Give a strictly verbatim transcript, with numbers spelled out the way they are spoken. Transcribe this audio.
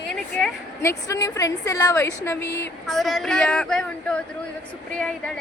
ಏನಕ್ಕೆ? ನೆಕ್ಸ್ಟ್ ನಿಮ್ಮ ಫ್ರೆಂಡ್ಸ್ ಎಲ್ಲ, ವೈಷ್ಣವಿ, ಸುಪ್ರಿಯಾ. ಅವರೆಲ್ಲ ದುಬೈ ಹೊಂಟೋದ್ರು. ಇವಾಗ ಸುಪ್ರಿಯಾ ಇದ್ದಾಳೆ.